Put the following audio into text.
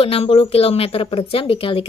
60 km per jam dikalikan